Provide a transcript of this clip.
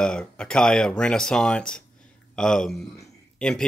Acaia Renaissance MP.